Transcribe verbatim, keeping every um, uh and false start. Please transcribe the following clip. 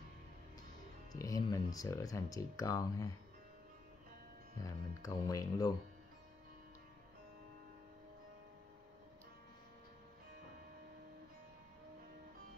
Chữ em mình sửa thành chữ con ha. Rồi mình cầu nguyện luôn.